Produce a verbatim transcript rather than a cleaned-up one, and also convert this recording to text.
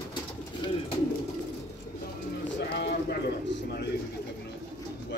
من الساعة أربعة رحت الصناعية اللي.